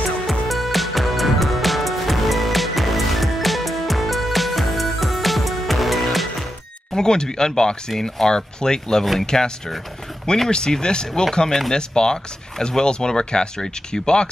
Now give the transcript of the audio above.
I'm going to be unboxing our plate leveling caster. When you receive this, it will come in this box as well as one of our CasterHQ boxes.